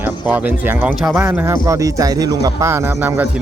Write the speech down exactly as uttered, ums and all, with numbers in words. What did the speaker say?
ครับก็เป็นเสียงของชาวบ้านนะครับ ก็ดีใจที่ลุงกับป้านะครับนำกฐิน